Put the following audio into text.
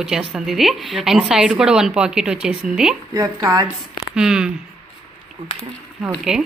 వచ్చేస్తుంది ఇది. And side కూడా వన్ పాకెట్ వచ్చేసింది. You have cards. Okay.